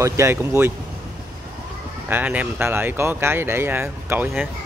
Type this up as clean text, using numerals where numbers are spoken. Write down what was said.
Coi chơi cũng vui. Anh em người ta lại có cái để coi ha.